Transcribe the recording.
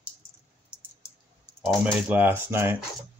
All made last night.